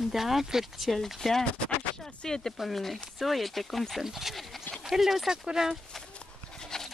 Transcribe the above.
Da, purcel, da. Așa, suie-te pe mine, suie-te, cum sunt. Hello, Sakura!